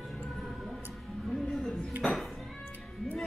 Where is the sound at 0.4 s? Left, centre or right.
Centre.